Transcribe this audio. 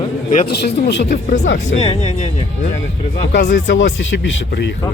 Я то щось думав, що ти в призах сьогодні. Ні, я не в призах. Оказується, лосі ще більше приїхали.